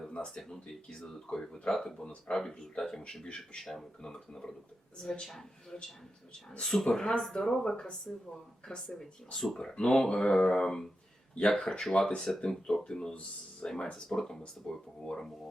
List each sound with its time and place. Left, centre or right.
0.1 s a sound: left
0.3 s speech: centre
3.6 s speech: centre
4.0 s speech: centre
9.6 s speech: left
14.1 s speech: centre